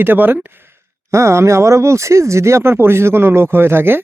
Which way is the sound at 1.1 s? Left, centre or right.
Right.